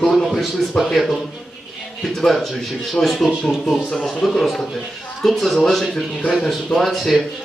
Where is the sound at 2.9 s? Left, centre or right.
Centre.